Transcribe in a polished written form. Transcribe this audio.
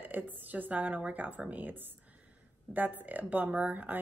It's just not gonna work out for me. That's a bummer.